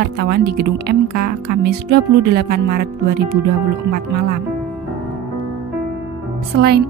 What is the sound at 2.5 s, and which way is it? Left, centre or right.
Speech, right.